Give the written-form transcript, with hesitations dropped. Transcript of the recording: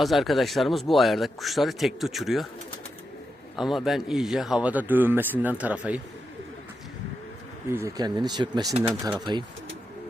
Bazı arkadaşlarımız bu ayarda kuşları tekte uçuruyor. Ama ben iyice havada dövünmesinden tarafayım. İyice kendini sökmesinden tarafayım.